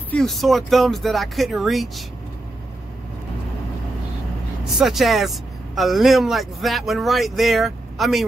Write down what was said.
Few sore thumbs that I couldn't reach, such as a limb like that one right there. I mean,